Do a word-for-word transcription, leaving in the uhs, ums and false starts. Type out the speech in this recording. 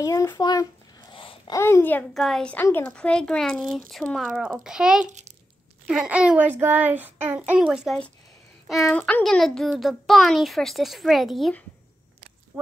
Uniform. And yeah, guys, I'm gonna play Granny tomorrow, okay? And anyways, guys, and anyways, guys, um, I'm gonna do the Bonnie versus Freddy.